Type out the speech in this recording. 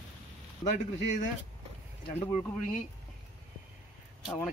സ്വന്തമായിട്ട് കൃഷി ചെയ്ത് രണ്ട് പുഴുക്ക് പുഴുങ്ങി.